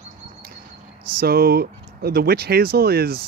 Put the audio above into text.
So the witch hazel is